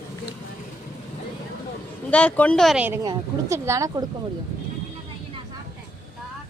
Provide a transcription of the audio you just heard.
இந்த கொண்டு வரேன், இருங்க. கொடுத்துட்டு தானே கொடுக்க முடியும்.